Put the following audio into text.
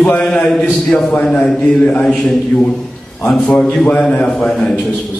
I and I this day of I and I daily ancient youth, and forgive I and I of I and I trespasses.